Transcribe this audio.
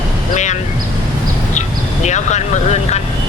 แม่น เดี๋ยวก่อน มื้ออื่นก่อน